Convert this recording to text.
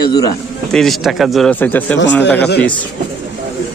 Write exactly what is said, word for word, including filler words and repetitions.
জোড়া। তিরিশ টাকা জোড়া চাইতেছে, পনেরো টাকা পিস।